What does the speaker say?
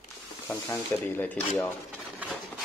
ค่อนข้างจะดีเลยทีเดียว